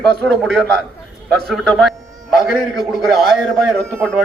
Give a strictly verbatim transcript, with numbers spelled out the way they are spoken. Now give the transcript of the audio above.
Bus விட முடியும். Bus விட்டோமா? மகளிருக்கு கொடுக்குற ஆயிரம் ரூபாய் ரத்து பண்ணுவேன்.